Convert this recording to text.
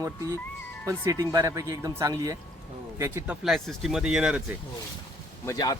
वरती पण सेटिंग बऱ्यापैकी एकदम चांगली आहे. त्याची तर फ्लॅश सिस्टीम मध्ये येणारच आहे. म्हणजे.